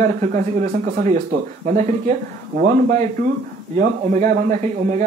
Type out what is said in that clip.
र फ्रिक्वेन्सीको relation कसरी यस्तो भन्दाखेरि के 1/2 m omega भन्दाखेरि ओमेगा।